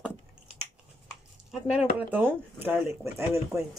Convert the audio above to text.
At meron pala itong garlic, but I will going.